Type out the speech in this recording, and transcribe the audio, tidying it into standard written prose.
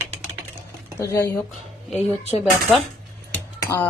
তো যাই হোক, এই হচ্ছে ব্যাপার। আর।